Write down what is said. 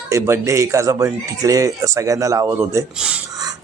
Birthday एकाचा, पण टिकले सगळ्यांना लावत होते.